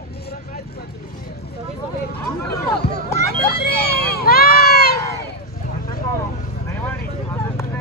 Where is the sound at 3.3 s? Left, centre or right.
Left.